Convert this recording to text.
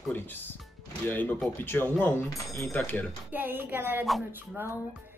Corinthians. E aí meu palpite é 1-1 em Itaquera. E aí, galera do meu timão?